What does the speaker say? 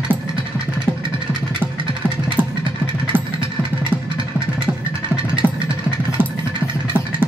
(no speech)